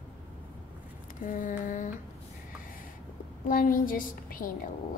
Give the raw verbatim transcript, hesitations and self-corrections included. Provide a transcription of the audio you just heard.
Uh, let me just paint a little.